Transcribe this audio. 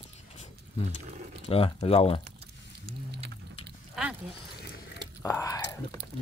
Rồi, rau này.